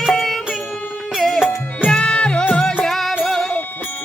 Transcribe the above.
இங்கே யாரோ யாரோ.